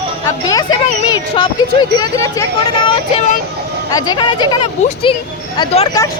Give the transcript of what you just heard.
Base এবং mid সব কিছুই ধীরে ধীরে চেক করে নেওয়া হচ্ছে এবং যেখানে যেখানে বুস্টিং দরকার।